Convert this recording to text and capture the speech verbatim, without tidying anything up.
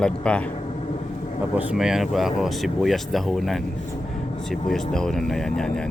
Pa. Tapos may ano pa ako, sibuyas dahunan. Sibuyas dahunan na yan, yan, yan.